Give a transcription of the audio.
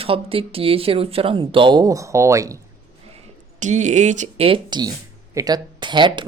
শব্দে টিএইচ এর উচ্চারণ দও হয়। THAT, এটা দ্যাট।